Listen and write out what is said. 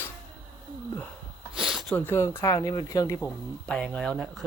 ส่วนเครื่องข้างนี้เป็นเครื่องที่ผมแปลงแล้วนะ